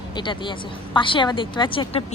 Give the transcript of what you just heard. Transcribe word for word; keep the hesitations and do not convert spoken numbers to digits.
এটাতেই আছে। পাশে আবার দেখতে পাচ্ছি একটা।